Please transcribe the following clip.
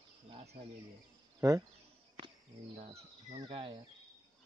लाछ अलिअलि। हँ? लाछ रङ्का यार।